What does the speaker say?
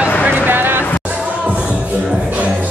Pretty badass.